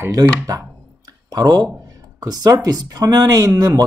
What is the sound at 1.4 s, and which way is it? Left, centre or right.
Speech, right.